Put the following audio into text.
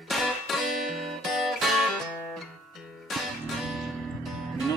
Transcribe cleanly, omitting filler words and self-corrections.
Mi